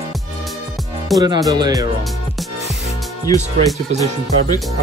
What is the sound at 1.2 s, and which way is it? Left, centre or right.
Speech, centre.